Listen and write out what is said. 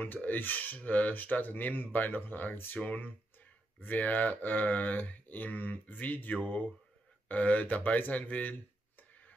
Und ich starte nebenbei noch eine Aktion. Wer im Video dabei sein will,